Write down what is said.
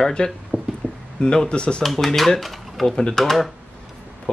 Charge it. No disassembly needed. Open the door.